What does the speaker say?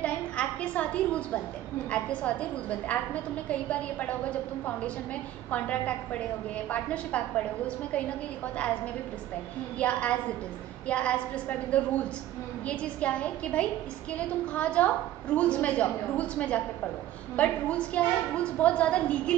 Time act के साथ ही rules बनते हैं, एक्ट के साथ ही रूल्स बनते हैं। एक्ट में तुमने कई बार ये पढ़ा होगा, जब तुम फाउंडेशन में कॉन्ट्रैक्ट एक्ट पढ़े होगे, पार्टनरशिप एक्ट पढ़े होगे, उसमें कहीं ना कहीं लिखा होता है as may be prescribe या as it is या as prescribe in the rules. ये चीज़ क्या है कि भाई इसके लिए तुम कहाँ जाओ, रूल्स में जाओ, रूल्स में जाके पढ़ो। बट रूल्स क्या है, रूल्स बहुत ज़्यादा लीगल।